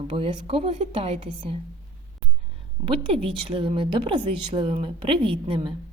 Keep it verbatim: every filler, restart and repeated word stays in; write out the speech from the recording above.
Обов'язково вітайтеся. Будьте вічливими, доброзичливими, привітними.